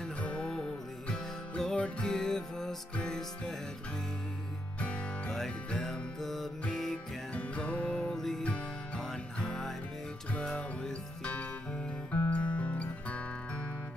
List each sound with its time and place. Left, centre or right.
0.2 s music: centre
4.7 s music: centre
5.3 s music: centre
7.3 s music: centre